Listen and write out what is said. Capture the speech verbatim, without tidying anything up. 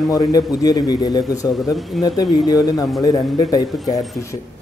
മോറിന്റെ പുതിയൊരു വീഡിയോയിലേക്ക് സ്വാഗതം. ഇന്നത്തെ വീഡിയോയിൽ നമ്മൾ രണ്ട് ടൈപ്പ് കാറ്റ് ഫിഷ്.